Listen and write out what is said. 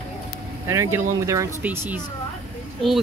They don't get along with their own species or with